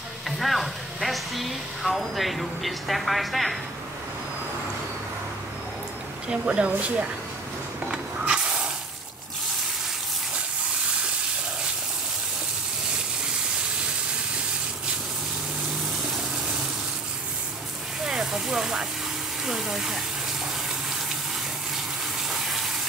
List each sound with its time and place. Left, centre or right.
0.4 s speech: centre
6.2 s speech: centre
7.9 s spray: centre
18.0 s a sound: centre
19.4 s speech: centre